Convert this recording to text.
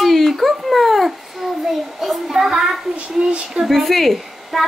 Guck mal. So, ich Papa hat mich nicht geweckt. Buffet.